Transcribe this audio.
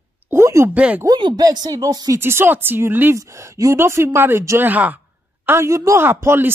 Who you beg? Who you beg say you no fit? It's until you leave, you no fit marry join her. And you know her policy.